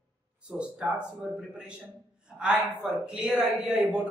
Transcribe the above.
So starts your preparation. And for clear idea about